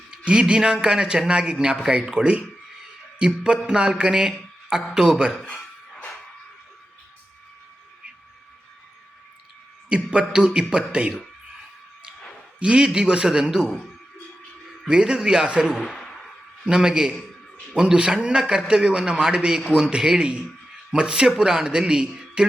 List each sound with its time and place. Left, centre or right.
0.3 s a man's voice: right
3.2 s a man's voice: right
9.9 s a man's voice: right
12.5 s a man's voice: right
14.8 s a man's voice: right
15.7 s a man's voice: centre
16.6 s a man's voice: right